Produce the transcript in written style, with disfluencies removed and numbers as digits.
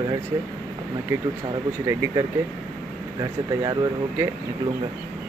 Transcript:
घर से अपना किट उट सारा कुछ रेडी करके घर से तैयार वैयार होके निकलूँगा।